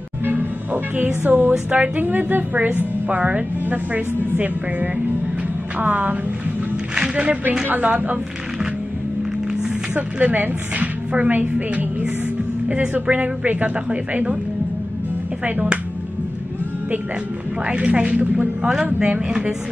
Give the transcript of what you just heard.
Okay, so starting with the first part, the first zipper, I'm gonna bring a lot of supplements for my face. Kasi super nag-breakout ako if I don't take them. So I decided to put all of them in this.